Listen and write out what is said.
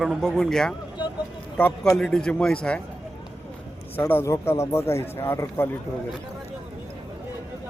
बघून घ्या, टॉप क्वालिटीची म्हैस आहे. सडा झोकाला बघायचं, ऑर्डर क्वालिटी वगैरे.